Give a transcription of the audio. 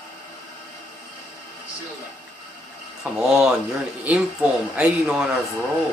Come on, you're an inform, 89 overall.